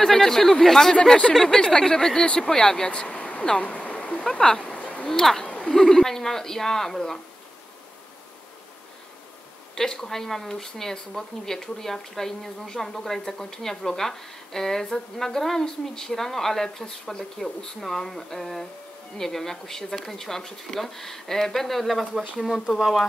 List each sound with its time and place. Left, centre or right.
0.0 s speech: centre; by 3.4 s left
3.6 s a sound: left
4.3 s speech: left
5.1 s speech: centre
5.4 s speech: centre
9.8 s speech: centre